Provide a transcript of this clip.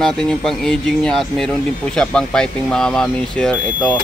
Natin yung pang-edging niya at meron din po siya pang piping mga mami sir. Ito.